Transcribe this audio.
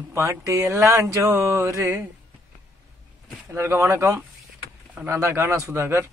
பாட்டு எல்லாம் ஜோறு. எல்லாருக்கும் வணக்கம். நான் தான் கானா சுதாகர்.